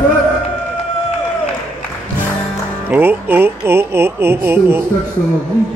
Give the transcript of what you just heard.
Oh, oh, oh, oh, oh, oh, oh. Straks dan nog niet.